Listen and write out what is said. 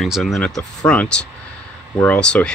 And then at the front, we're also